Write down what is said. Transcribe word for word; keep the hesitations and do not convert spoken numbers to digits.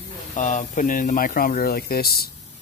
Uh, putting it in the micrometer like this.